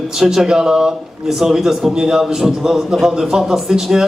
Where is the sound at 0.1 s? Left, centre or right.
Centre.